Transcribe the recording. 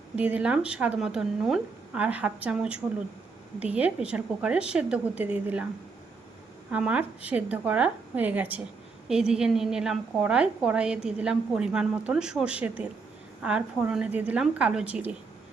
দিয়ে দিলাম স্বাদ মতন নুন আর হাফ চামচ হলুদ দিয়ে প্রেশার কুকারে সেদ্ধ করতে দিয়ে দিলাম। আমার সেদ্ধ করা হয়ে গেছে। এইদিকে নিয়ে নিলাম কড়াই, কড়াইয়ে দিয়ে দিলাম পরিমাণ মতন সর্ষে তেল আর ফোড়নে দিয়ে দিলাম কালো জিরে।